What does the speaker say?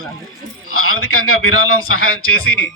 ఆర్థికంగా విరాళం సహాయం చేసి.